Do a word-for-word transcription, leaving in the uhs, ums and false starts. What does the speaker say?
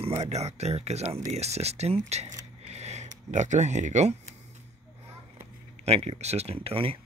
My doctor, because I'm the assistant. Doctor, here you go. Thank you, Assistant Tony.